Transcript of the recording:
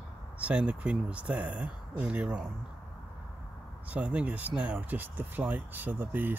Saying the Queen was there earlier on. So I think it's now just the flight, so there'll be